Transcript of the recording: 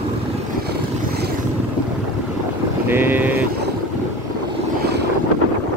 Ini.